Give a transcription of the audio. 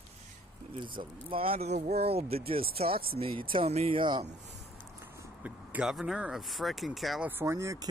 There's a lot of the world that just talks to me. You tell me the governor of frickin' California